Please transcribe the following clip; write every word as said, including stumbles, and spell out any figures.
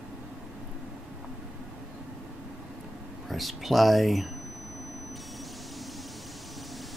Press play.